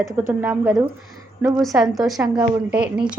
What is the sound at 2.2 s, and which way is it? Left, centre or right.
Speech, centre.